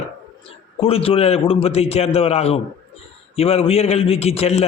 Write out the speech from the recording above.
கூலித் தொழிலாளர் குடும்பத்தைச் சேர்ந்தவராகும். இவர் உயர்கல்விக்கு செல்ல.